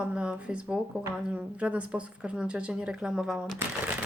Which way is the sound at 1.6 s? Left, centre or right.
Right.